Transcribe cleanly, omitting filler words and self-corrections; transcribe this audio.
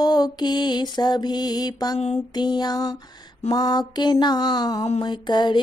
की सभी पंक्तियाँ माँ के नाम कर।